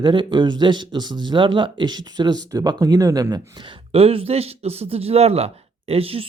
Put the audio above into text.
Özdeş ısıtıcılarla eşit süre ısıtıyor. Bakın yine önemli. Özdeş ısıtıcılarla eşit